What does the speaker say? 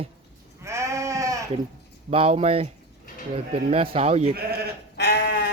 เป็นบ่าวใหม่ เป็นแม่สาวอีก